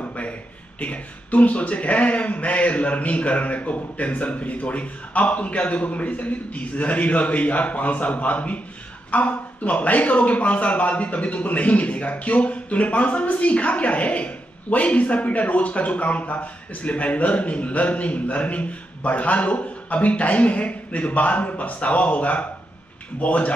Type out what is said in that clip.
रुपए है, ठीक है। तुम सोचे कि है मैं लर्निंग करने को टेंशन फ्री थोड़ी, अब तुम क्या देखोगे मेरी सैलरी तो 30,000 ही रह गई यार 5 साल बाद भी। अब तुम अप्लाई करोगे 5 साल बाद भी तभी तुमको नहीं मिलेगा। क्यों? तुमने 5 साल में सीखा क्या है? वही घिसा पीटा रोज का जो काम था। इसलिए भाई learning learning learning बढ़ा लो, अभी टाइम है, नहीं तो बाद में पछतावा होगा बहुत ज्यादा।